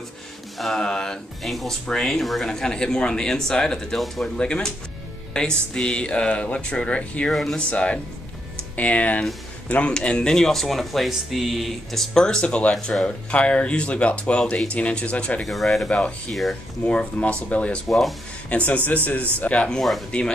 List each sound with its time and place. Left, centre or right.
0.6 s speech: centre; by 7.2 s left
7.2 s speech: centre
7.7 s speech: left
15.4 s speech: centre
16.8 s speech: left
17.8 s speech: centre
18.5 s speech: left